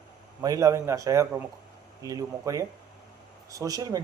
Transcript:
મહિલા વિંગના શહેર પ્રમુખ લીલુ મોકરિયા, સોશિયલ મીડિયા.